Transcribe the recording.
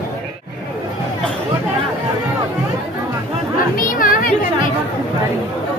Mummy वहाँ है घर में।